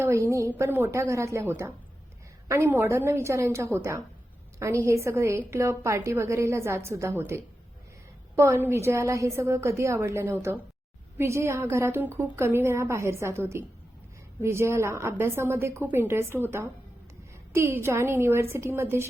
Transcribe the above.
वहिनी पण मोठ्या घरातल्या होत्या आणि मॉडर्न विचारांच्या होत्या आणि हे सगळे क्लब, पार्टी वगैरेला जात सुद्धा होते. पण विजयाला हे सगळं कधी आवडलं नव्हतं. विजया घरातून खूप कमी वेळा बाहेर जात होती. विजयाला अभ्यासामध्ये खूप इंटरेस्ट होता. ती जॉन युनिव्हर्सिटीमध्ये.